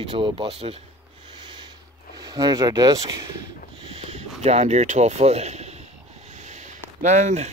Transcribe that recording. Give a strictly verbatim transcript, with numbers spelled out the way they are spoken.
It's a little busted. There's our disc. John Deere twelve foot. Then